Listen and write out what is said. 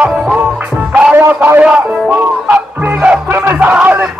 Kaya, kaya. Magbigas kami sa halip.